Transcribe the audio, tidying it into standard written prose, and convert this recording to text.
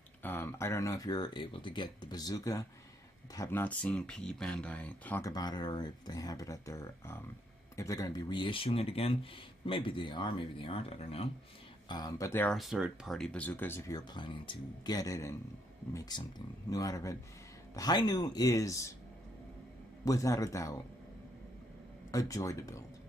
I don't know if you're able to get the Bazooka. Have not seen P Bandai talk about it, or if they have it at their, if they're going to be reissuing it again. Maybe they are, maybe they aren't, I don't know. But they are third-party bazookas if you're planning to get it and make something new out of it. The Hi-Nu is, without a doubt, a joy to build.